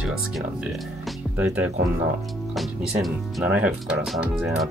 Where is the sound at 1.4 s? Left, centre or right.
Right.